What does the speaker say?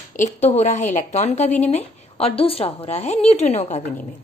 एक तो हो रहा है इलेक्ट्रॉन का विनिमय और दूसरा हो रहा है न्यूट्रिनो का विनिमय।